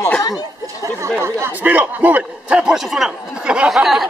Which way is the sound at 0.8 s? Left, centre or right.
Right.